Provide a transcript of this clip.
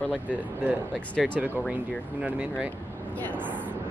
Or like the stereotypical reindeer, you know what I mean, right? Yes.